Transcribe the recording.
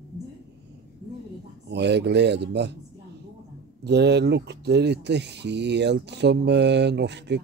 Og jeg gleder meg. Det lukter ikke helt som norske.